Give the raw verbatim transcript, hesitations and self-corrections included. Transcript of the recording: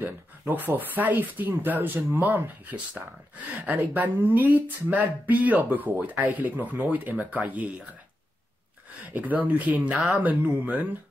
Nog voor vijftienduizend man gestaan. En ik ben niet met bier begooid. Eigenlijk nog nooit in mijn carrière. Ik wil nu geen namen noemen.